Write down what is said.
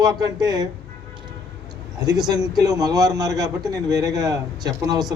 Walk అంటే అధిక సంఖ్యలో మగవారు ఉన్నారు కాబట్టి నేను వేరేగా చెప్పనవసరం.